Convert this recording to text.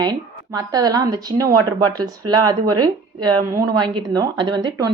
மற்றதெல்லாம் அந்த சின்ன வாட்டர் பாட்டில்ஸ் ஃபுல்லாக அது ஒரு 3 வாங்கியிருந்தோம். அது வந்து.